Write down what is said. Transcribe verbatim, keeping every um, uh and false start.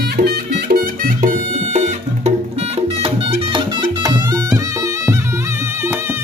(no speech)